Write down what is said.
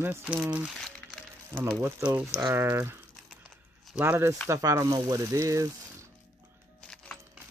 This one, I don't know what those are. A lot of this stuff, I don't know what it is.